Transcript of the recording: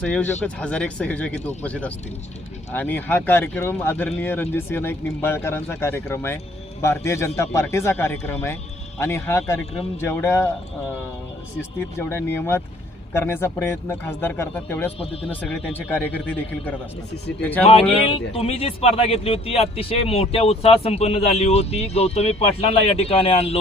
संयोजकच हजार एक संयोजक इथं उपस्थित असतील आणि हा कार्यक्रम आदरणीय रणजितसिंह नाईक निंबाळकरांचा कार्यक्रम आहे, भारतीय जनता पार्टीचा कार्यक्रम आहे आणि हा कार्यक्रम जेवढ्या शिस्तीत, जेवढ्या नियमात करण्याचा प्रयत्न खासदार करतात, तेवढ्याच पद्धतीनं सगळे त्यांचे कार्यकर्ते देखील करत असतात. त्याच्यामुळे मागील तुम्ही जी स्पर्धा घेतली होती, अतिशय मोठ्या उत्साहात संपन्न झाली होती. गौतमी पाटलांना या ठिकाणी आणलं.